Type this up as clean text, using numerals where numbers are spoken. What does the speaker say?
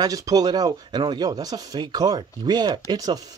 I just pull it out and I'm like, yo, that's a fake card. Yeah, it's a